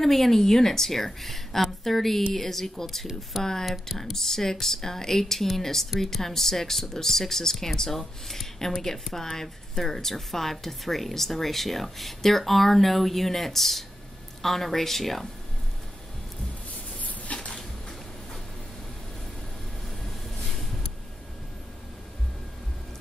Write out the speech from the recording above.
To be any units here. 30 is equal to 5 times 6. 18 is 3 times 6, so those 6's cancel, and we get 5/3, or 5 to 3 is the ratio. There are no units on a ratio.